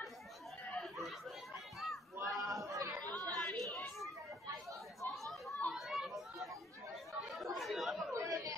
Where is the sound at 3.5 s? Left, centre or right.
Centre.